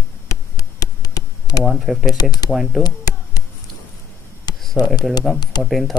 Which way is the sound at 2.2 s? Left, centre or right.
Left.